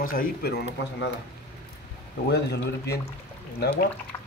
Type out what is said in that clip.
Más ahí, pero no pasa nada. Lo voy a disolver bien en agua.